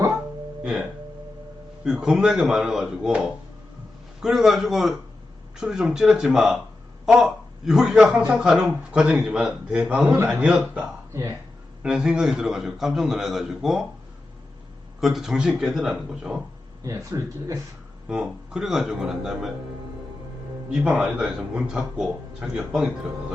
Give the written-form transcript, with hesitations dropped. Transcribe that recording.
예. 이거 겁나게 많아가지고 그래가지고 술이 좀 찔었지만 여기가 항상 가는 과정이지만 내 방은 아니었다. 예. 라는 생각이 들어가지고 깜짝 놀라가지고 그것도 정신이 깨더라는 거죠. 예, 술이 깨겠어. 그래가지고 난 다음에 이 방 아니다 해서 문 닫고 자기 옆방에 들어가가지고.